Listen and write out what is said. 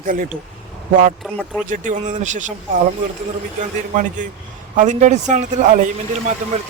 കല്ലിട്ടു. Water metro jetty വന്നതിന് ശേഷം പാലം ഉയർത്തി നിർമ്മിക്കാൻ തീരുമാനിക്കുകയും അതിന്റെ അടിസ്ഥാനത്തിൽ അലൈൻമെന്റിൽ മാറ്റം വരുത്തി.